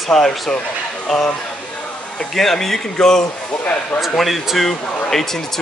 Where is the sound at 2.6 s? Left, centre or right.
Centre.